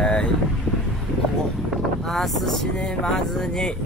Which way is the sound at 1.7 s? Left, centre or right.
Centre.